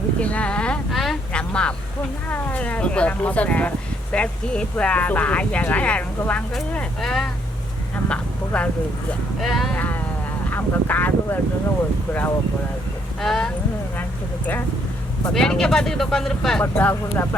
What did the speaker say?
இதுக்குன்னா நம்ம அப்புன்னா நம்ம பேத்தி இப்போ ஆயெல்லாம் இறங்குவாங்கல்ல. நம்ம அப்பு காடு இல்லை, அவங்க காடு வருதுன்னு ஒதுக்குறாவ போல இருக்கு அப்படின்னு நினச்சிக்கிட்டேன். வேடிக்கை பார்த்துக்கிட்டு உட்காந்துருப்ப. கொட்டாக்குள்ள.